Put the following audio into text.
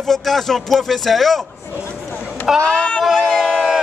Revokasyon pwofesè yo. Anmwe!